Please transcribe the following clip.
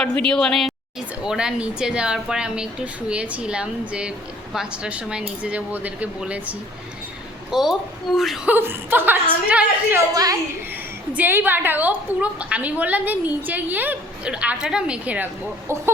Video বানাই। ওরা নিচে যাওয়ার পরে আমি একটু শুয়েছিলাম যে 5টার সময় নিচে যাবো, ওদেরকে বলেছি। ও পুরো 5টার সময় যেই বাটা, ও পুরো, আমি বললাম যে নিচে গিয়ে আটাটা মেখে রাখবো, ও।